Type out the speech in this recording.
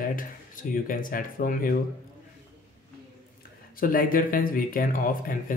So you can set from here. So like that friends, we can off and friends.